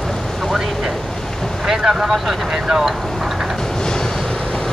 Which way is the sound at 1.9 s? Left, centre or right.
Centre.